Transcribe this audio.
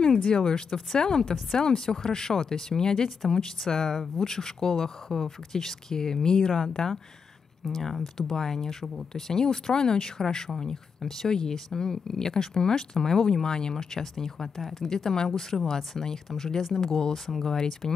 Делаю, что в целом-то, в целом все хорошо. То есть у меня дети там учатся в лучших школах фактически мира, да, в Дубае они живут. То есть они устроены очень хорошо, у них там все есть. Но я, конечно, понимаю, что моего внимания, может, часто не хватает. Где-то могу срываться на них, там, железным голосом говорить, понимаешь?